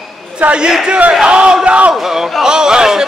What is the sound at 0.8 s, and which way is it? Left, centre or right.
Battle cry, right.